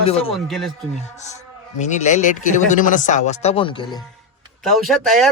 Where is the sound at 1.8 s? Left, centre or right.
Left.